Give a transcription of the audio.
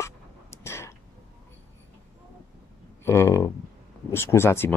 Scuzați-mă.